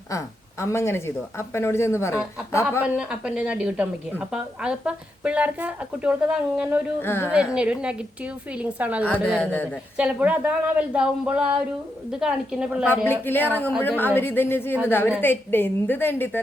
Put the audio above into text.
ആ അമ്മ ഇങ്ങനെ ചെയ്തോ, അപ്പനോട് ചെന്ന് പറയും. അപ്പൊ അപ്പന്റെ അടി കിട്ടും അമ്മയ്ക്ക്. അപ്പൊ അതപ്പോ പിള്ളേർക്ക്, കുട്ടികൾക്ക് അത് അങ്ങനെ ഒരു ഇത് വരുന്ന ഒരു നെഗറ്റീവ് ഫീലിങ്സ് ആണ് അതുകൊണ്ട് വരുന്നത്. ചിലപ്പോഴും അതാണ് ആ വലുതാവുമ്പോൾ ആ ഒരു ഇത് കാണിക്കുന്ന പിള്ളേരെ. പബ്ലിക്കിൽ ഇറങ്ങുമ്പോഴും അവർ ഇതന്നെ ചെയ്യുന്നത്. അവര് എന്ത് തെണ്ടിത്തരം.